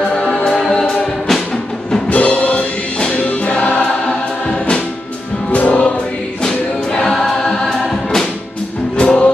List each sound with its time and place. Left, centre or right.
0.1 s choir: centre
0.4 s music: centre
2.0 s music: left
3.8 s choir: left
5.7 s music: left
7.0 s choir: centre
7.7 s music: centre
8.9 s music: left